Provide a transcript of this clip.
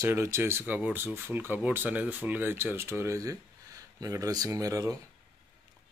Side వచ్చేసి cupboards, full cupboards అనేది ఫుల్గా ఇచ్చారు స్టోరేజ్. మీకు డ్రెస్సింగ్ మిర్రరు.